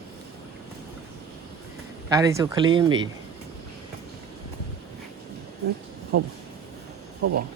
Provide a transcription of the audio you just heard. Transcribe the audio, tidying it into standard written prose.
ဒါတွေဆိုကလေးမေဟုတ်ဟုတ်ပါ။